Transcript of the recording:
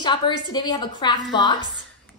Shoppers, today we have a craft box.